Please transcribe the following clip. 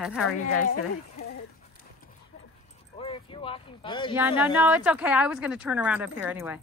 How are you guys today? Or if you're walking by. Yeah, no, it's okay. I was going to turn around up here anyway.